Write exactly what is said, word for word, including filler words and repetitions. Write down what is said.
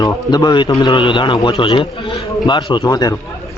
દબાવી તો મિત્રો જો દાણો પોચો છે, બારસો છોતેર.